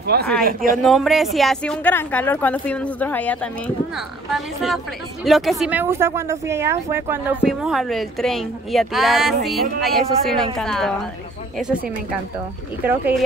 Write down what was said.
Ay, Dios, no, hombre, sí hace un gran calor cuando fuimos nosotros allá también. No, para mí estaba fresco. Lo que sí me gustó cuando fui allá fue cuando fuimos al tren y a tirarnos. Ah, sí, allá. Eso sí me encantó. Eso sí me encantó. Y creo que iría.